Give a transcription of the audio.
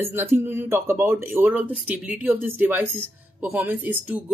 There's nothing to talk about. Overall, the stability of this device's performance is too good.